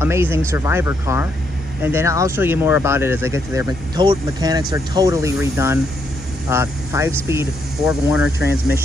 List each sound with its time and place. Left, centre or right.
0.0 s speech: centre